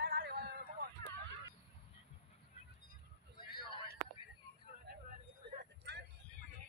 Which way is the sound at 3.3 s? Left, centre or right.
Centre.